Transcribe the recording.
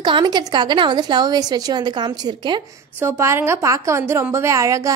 காமிக்கிறதுக்காக நான் வந்து ஃப்ளவர் வேஸ் வச்சு வந்து காமிச்சிருக்கேன். ஸோ பாருங்கள், பார்க்க வந்து ரொம்பவே அழகாக.